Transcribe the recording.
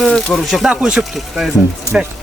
करू शकतो. दाखवू शकतो. काय.